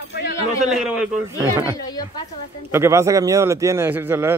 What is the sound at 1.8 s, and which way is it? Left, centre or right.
Speech, centre.